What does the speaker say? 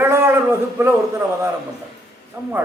வேளாளர் வகுப்பில் ஒருத்தர் அவதாரம் பண்றார். நம்ம.